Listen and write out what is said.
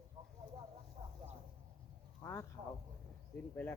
ฟ้าขาวขึ้นไปแล้ว